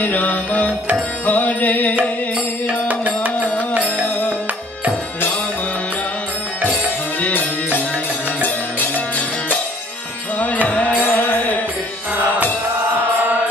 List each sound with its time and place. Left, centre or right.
0.0 s music: left
3.8 s music: left
7.2 s music: left
10.7 s music: left